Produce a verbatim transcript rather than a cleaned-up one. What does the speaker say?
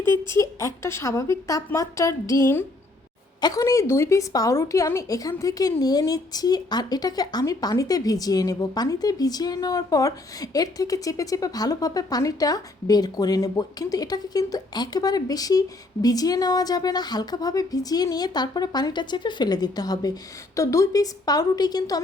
দিচ্ছি একটা স্বাভাবিক তাপমাত্রার ডিম। এখন এই দুই পিস পাউরুটি আমি এখান থেকে নিয়ে নিচ্ছি আর এটাকে আমি পানিতে ভিজিয়ে নেব। পানিতে ভিজিয়ে নেওয়ার পর এর থেকে চেপে চেপে ভালোভাবে পানিটা বের করে নেব। কিন্তু এটাকে কিন্তু একেবারে বেশি ভিজিয়ে নেওয়া যাবে না, হালকাভাবে ভিজিয়ে নিয়ে তারপরে পানিটা চেপে ফেলে দিতে হবে। তো দুই পিস পাউরুটি কিন্তু আমি।